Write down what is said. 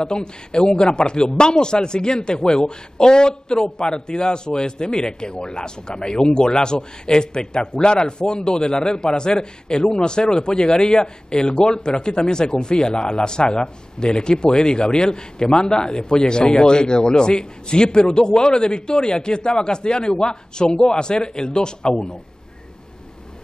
En un gran partido. Vamos al siguiente juego. Otro partidazo este. Mire qué golazo, Camello. Un golazo espectacular al fondo de la red para hacer el 1-0. Después llegaría el gol, pero aquí también se confía la saga del equipo Eddie Gabriel que manda. Después llegaría aquí. Que goleó. Sí, pero dos jugadores de Victoria. Aquí estaba Castellano y Guá Songó a hacer el 2-1.